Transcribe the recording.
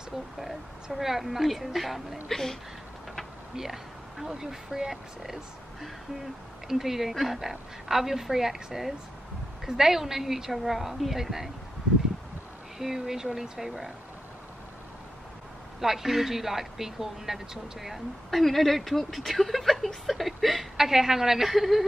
It's awkward. It's probably like Max's family. Cool. Yeah. Out of your three exes, including cut that out. Out of your three exes, because they all know who each other are, don't they? Who is your least favourite? Like, who would you like be cool and never talk to again? I mean, I don't talk to two of them, so. Okay, hang on. Let me.